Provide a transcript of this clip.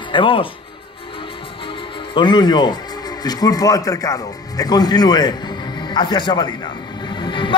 E vos, don Nuño, disculpo o altercado e continúe hacia a xabalina.